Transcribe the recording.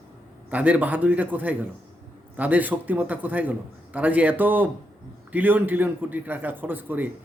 তাদের বাহাদুরিটা কোথায় গেল? তাদের শক্তিমত্তা কোথায় গেল? তারা যে এত ট্রিলিয়ন ট্রিলিয়ন কোটি টাকা খরচ করে।